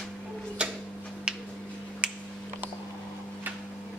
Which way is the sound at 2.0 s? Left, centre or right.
Centre.